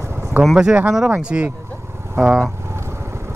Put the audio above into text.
গম পাইছোঁ, এখনৰো ভাঙছি। অঁ।